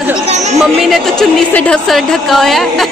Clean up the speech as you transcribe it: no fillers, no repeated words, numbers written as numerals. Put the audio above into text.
Mummy ने तो चुन्नी से सर ढका हुआ है।